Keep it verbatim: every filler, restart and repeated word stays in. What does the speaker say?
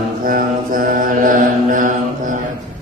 ฆังสารนังคัจ